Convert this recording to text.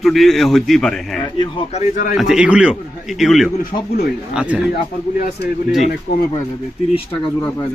ত্রুটি হইতেই পারে, হ্যাঁ। এই হকারি যারা আচ্ছা, এগুলিও? এগুলো সবগুলোই। আচ্ছা। এই আপারগুলি আছে, এগুলি অনেক কমে পাওয়া যাবে, 30 টাকা জোড়া পাওয়া যাবে।